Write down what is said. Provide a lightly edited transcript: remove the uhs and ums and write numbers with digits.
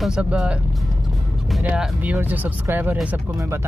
तो सब मेरा व्यूअर जो सब्सक्राइबर है सबको मैं बता।